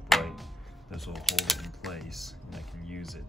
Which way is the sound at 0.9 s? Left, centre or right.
Centre.